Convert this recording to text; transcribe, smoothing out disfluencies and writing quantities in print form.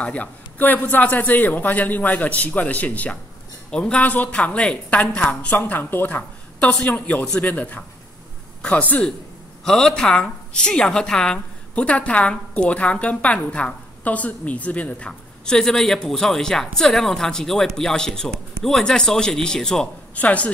擦掉。各位不知道在这里有没有发现另外一个奇怪的现象？我们刚刚说糖类、单糖、双糖、多糖都是用酉字边的糖，可是核糖、去氧核糖、葡萄糖、果糖跟半乳糖都是米字边的糖。所以这边也补充一下，这两种糖，请各位不要写错。如果你在手写里写错，算是。